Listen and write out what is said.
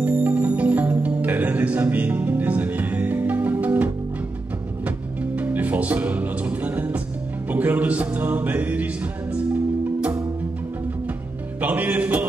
Elle a des amis, des alliés, défenseurs de notre planète, au cœur de cette armée discrète. Parmi les forêts.